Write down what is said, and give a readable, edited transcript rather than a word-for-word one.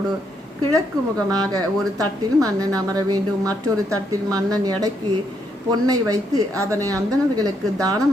கிழக்கு முகமாக ஒரு தட்டில் மன்னன் அமர வேண்டும். மற்றொரு தட்டில் மன்னன் எடைக்கு பொன்னை வைத்து அதனை அந்தணர்களுக்கு தானம்.